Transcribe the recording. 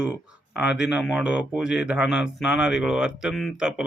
ಆ ದಿನ ಮಾಡುವ ಪೂಜೆ, ದಾನ, ಸ್ನಾನಾದಿಗಳು ಅತ್ಯಂತ ಫಲ.